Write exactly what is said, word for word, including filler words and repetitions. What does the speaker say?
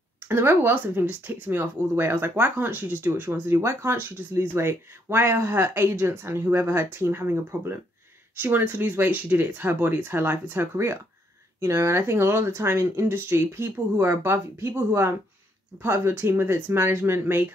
And the Rebel Wilson thing just ticked me off all the way. I was like, why can't she just do what she wants to do? Why can't she just lose weight? Why are her agents and whoever her team having a problem? She wanted to lose weight. She did it. It's her body. It's her life. It's her career. You know, and I think a lot of the time in industry, people who are above you, people who are part of your team, whether it's management, makeup,